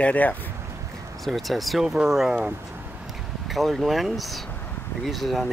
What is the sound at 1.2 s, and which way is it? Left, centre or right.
Speech, centre.